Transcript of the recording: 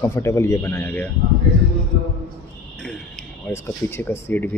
Comfortable ये बनाया गया। और इसका पीछे का सीट भी।